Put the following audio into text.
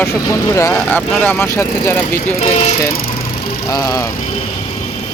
দর্শক বন্ধুরা, আপনারা আমার সাথে যারা ভিডিও দেখছেন,